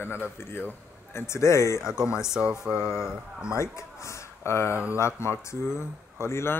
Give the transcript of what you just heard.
Another video, and today I got myself a mic, Lark Mark II Hollyland.